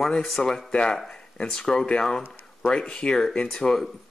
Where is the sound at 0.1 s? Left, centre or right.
Centre.